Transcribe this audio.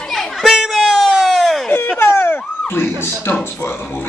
Bieber! Bieber! Please don't spoil the movie.